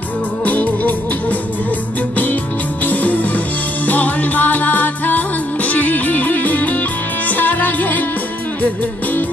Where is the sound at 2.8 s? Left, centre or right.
Left.